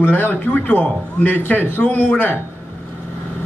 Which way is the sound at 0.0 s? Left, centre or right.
Left.